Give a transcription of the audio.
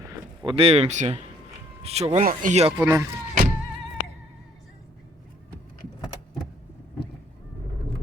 Подивимося, що воно і як воно.